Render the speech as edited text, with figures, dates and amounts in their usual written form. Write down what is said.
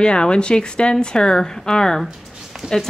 Yeah, when she extends her arm, it's